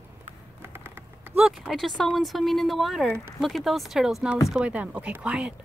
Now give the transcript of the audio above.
Look, I just saw one swimming in the water. Look at those turtles. Now let's go by them. Okay, quiet.